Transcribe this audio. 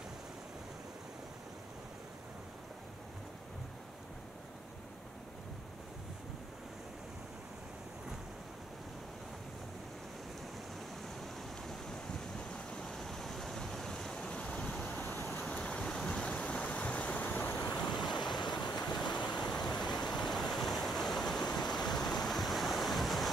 (no speech)